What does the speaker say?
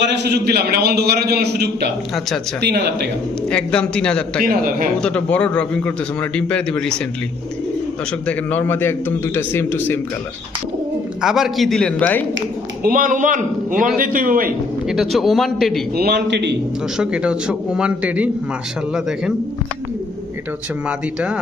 সুযোগ দিলাম, এটা অন্ধকারের জন্য সুযোগটা। আচ্ছা আচ্ছা, 3000 টাকা। একদম 3000 টাকা। 3000, হ্যাঁ। কবুতরটা বড় ড্রপিং করতেছে, মানে ডিম পেড়ে দিবে রিসেন্টলি। দর্শক দেখেন নর্মাদি একদম দুইটা same to same colour. আবার কি দিলেন ভাই? উমান, উমান, উমান দিতে হইব ভাই। এটা হচ্ছে Oman teddy. Oman teddy. দর্শক এটা হচ্ছে ওমান টেডি, মাশাআল্লাহ দেখেন এটা হচ্ছে মাদিটা।